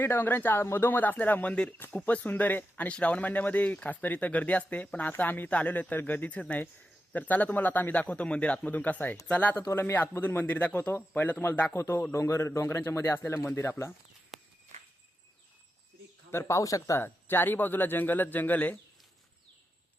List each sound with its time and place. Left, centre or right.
0.0 s speech: left
11.7 s speech: left
14.3 s walk: centre
16.3 s speech: left
17.0 s speech: left